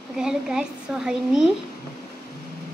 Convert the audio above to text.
Okay, hello guys. So hari ni.